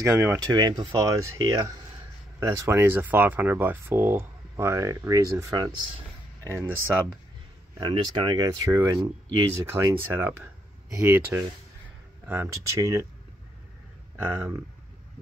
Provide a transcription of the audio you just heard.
Going to be my two amplifiers here. This one is a 500 by 4, my rears and fronts, and the sub. And I'm just going to go through and use the clean setup here to tune it.